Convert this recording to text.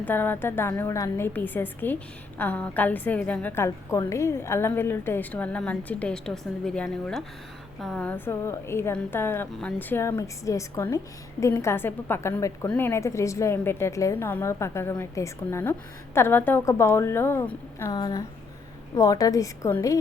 తర్వాత దాన్ని కూడా అన్ని పీసెస్కి కలిసే విధంగా కలుపుకోండి. అల్లం వెల్లుల్లి టేస్ట్ వల్ల మంచి టేస్ట్ వస్తుంది బిర్యానీ కూడా. సో ఇదంతా మంచిగా మిక్స్ చేసుకొని దీన్ని కాసేపు పక్కన పెట్టుకుని, నేనైతే ఫ్రిడ్జ్లో ఏం పెట్టట్లేదు, నార్మల్గా పక్కకు పెట్టేసుకున్నాను. తర్వాత ఒక బౌల్లో వాటర్ తీసుకోండి.